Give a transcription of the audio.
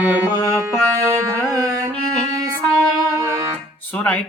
Ma Pa Dha Ni Sa. So right.